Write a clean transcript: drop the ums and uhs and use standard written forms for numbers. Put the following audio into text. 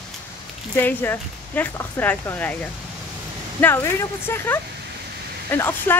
Deze recht achteruit kan rijden. Nou, wil je nog wat zeggen? Een afsluiting.